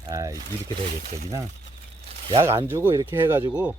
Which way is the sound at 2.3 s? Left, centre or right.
Centre.